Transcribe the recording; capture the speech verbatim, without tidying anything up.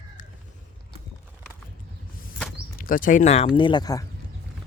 ก็ใช้หนามนี่แหละค่ะ